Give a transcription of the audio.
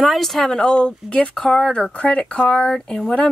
And I just have an old gift card or credit card, and what I'm